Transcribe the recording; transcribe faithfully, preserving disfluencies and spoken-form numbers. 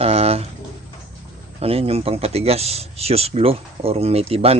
Uh, ano yun, yung pangpatigas, shoes glue or metiban.